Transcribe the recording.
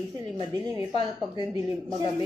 Madilim eh. Paano pag yung dilim, magabi?